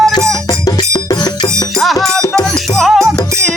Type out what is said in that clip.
সাধন শক্তি।